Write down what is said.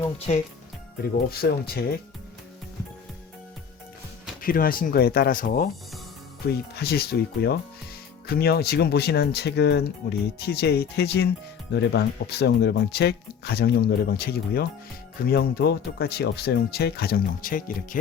책 그리고 업소용 책 필요하신 거에 따라서 구입하실 수 있고요. 금영 지금 보시는 책은 우리 TJ 태진 노래방 업소용 노래방 책, 가정용 노래방 책이고요. 금영도 똑같이 업소용 책, 가정용 책 이렇게.